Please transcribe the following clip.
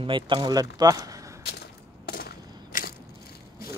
May tanglad pa.